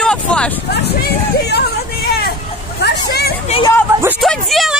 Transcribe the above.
Ваш! Фашисты ёбаные! Фашисты ёбаные! Вы что делаете?